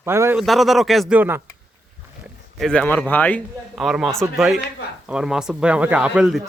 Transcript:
ভাই ভাই দাঁড়ো দাঁড়ো, ক্যাশ দিও না। এই যে আমার ভাই, আমার মাসুদ ভাই, আমার মাসুদ ভাই আমাকে আপেল দিচ্ছে।